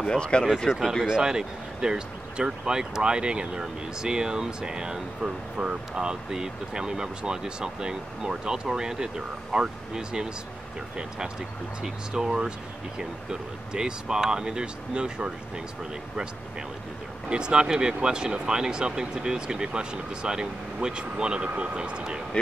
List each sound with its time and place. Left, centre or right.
0.0 s speech: centre
1.0 s speech: centre
11.8 s speech: centre
17.3 s speech: centre